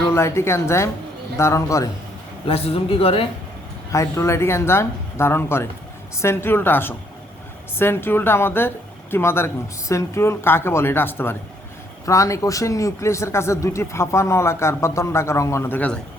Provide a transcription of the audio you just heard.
Hydrolytic enzyme ধারণ করে। Lysosome কি করে? হাইড্রোলাইটিক এনজাইম ধারণ করে। সেন্ট্রিওলটা আসো, সেন্ট্রিওলটা আমাদের কি মাথায় রাখবো, সেন্ট্রিওল কাকে বলে এটা আসতে পারে। প্রাণী কোষের নিউক্লিয়াসের কাছে দুটি ফাঁপা নলাকার বা দণ্ডাকার অঙ্গাণু দেখা যায়।